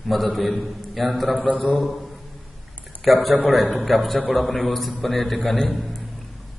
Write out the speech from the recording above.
मदत होईल. यानंतर आपला जो कॅप्चा कोड आहे तो कॅप्चा कोड आपण व्यवस्थितपणे या ठिकाणी.